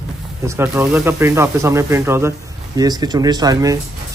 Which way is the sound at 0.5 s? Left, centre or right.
Centre.